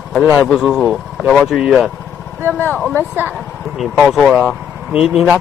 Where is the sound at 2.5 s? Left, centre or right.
Left.